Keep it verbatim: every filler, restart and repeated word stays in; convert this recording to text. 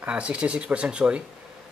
sixty six percent sorry.